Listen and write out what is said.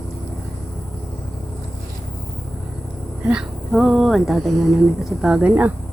Hala, oh, ang tatay nga namin kasipagan ah.